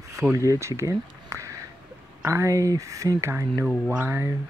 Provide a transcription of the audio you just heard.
Foliage again. I think I know why.